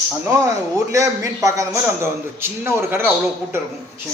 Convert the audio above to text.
ஆனால் ஊர்லேயே மீன் பார்க்காத மாதிரி அந்த அந்த சின்ன ஒரு கடையில் அவ்வளோ கூட்டம் இருக்கும்.